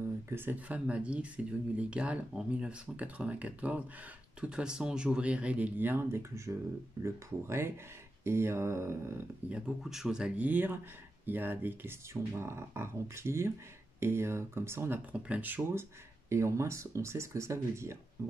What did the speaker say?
Que cette femme m'a dit que c'est devenu légal en 1994. De toute façon, j'ouvrirai les liens dès que je le pourrai. Et il y a beaucoup de choses à lire, il y a des questions à remplir. Et comme ça, on apprend plein de choses et au moins, on sait ce que ça veut dire.